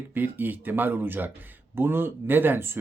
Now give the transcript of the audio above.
Bir ihtimal olacak. Bunu neden